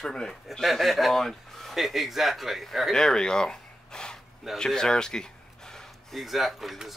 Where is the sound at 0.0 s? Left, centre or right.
Centre.